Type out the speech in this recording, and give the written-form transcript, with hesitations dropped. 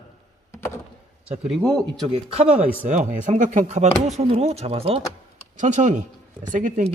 자, 그리고 이쪽에 카바가 있어요. 예, 삼각형 카바도 손으로 잡아서 천천히 세게 당기.